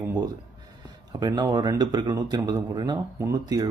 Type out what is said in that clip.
9. அப்போ என்ன ஒரு 2 பெருக்கல் 180 போட்டிங்கன்னா 370.